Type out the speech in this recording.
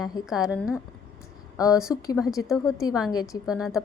आहे, कारण सुकी भाजी तर होती वांग्याची, पण आता.